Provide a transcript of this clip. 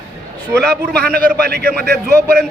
सोलापूर महानगरपालिकेमध्ये जोपर्यंत.